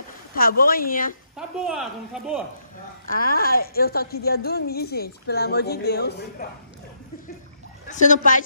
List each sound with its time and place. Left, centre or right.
0.3 s a woman's voice: left
1.3 s speech: centre
3.2 s a woman's voice: left
7.9 s speech: left